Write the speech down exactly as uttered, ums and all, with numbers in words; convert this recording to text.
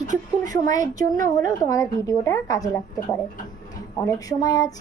কিছুক্ষণ সময়ের জন্য হলেও তোমাদের ভিডিওটা কাজে লাগতে পারে। অনেক সময় আছে।